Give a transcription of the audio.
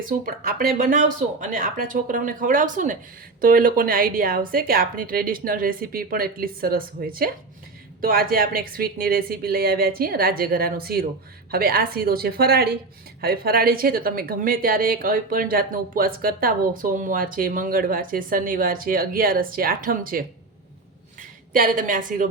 શું પણ આપણે બનાવશું અને આપણા છોકરાઓને ખવડાવશું ને તો એ લોકોને આઈડિયા આવશે કે આપણી ટ્રેડિશનલ રેસીપી પણ એટલી જ સરસ હોય છે. તો આજે આપણે એક સ્વીટની રેસીપી લઈ આવ્યા છીએ, રાજગરાનો શીરો. હવે આ શીરો છે ફરાળી. હવે ફરાળી છે તો તમે ગમે ત્યારે કોઈ પણ જાતનો ઉપવાસ કરતા હો, સોમવાર છે, મંગળવાર છે, શનિવાર છે, અગિયારસ છે, આઠમ છે, ત્યારે તમે આ શીરો